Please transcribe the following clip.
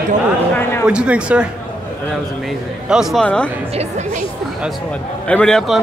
What'd you think, sir? That was amazing. That was fun, huh? It was amazing. That was fun. Everybody have fun?